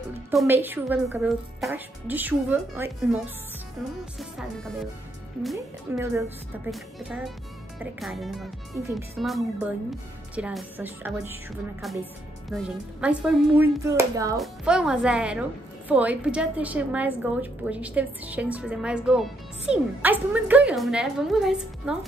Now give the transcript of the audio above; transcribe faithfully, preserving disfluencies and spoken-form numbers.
Tomei chuva, meu cabelo tá de chuva. Ai, nossa, nossa, sai meu cabelo. Meu Deus, tá, tá precário o negócio. Enfim, preciso tomar um banho, tirar essa água de chuva na minha cabeça, nojento. Mas foi muito legal. Foi um a zero. Foi, podia ter mais gol, tipo, a gente teve chance de fazer mais gol. Sim, mas pelo menos ganhamos, né? Vamos ver se... Nossa.